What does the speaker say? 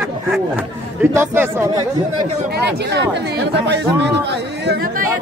Então, pessoal, tá vendo? Ela é de lá também. Ela é da Bahia também, da Bahia. Da Bahia.